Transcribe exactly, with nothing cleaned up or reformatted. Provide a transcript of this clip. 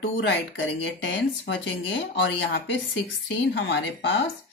To right करेंगे, tense बचेंगे और यहाँ पे सिक्सटीन हमारे पास।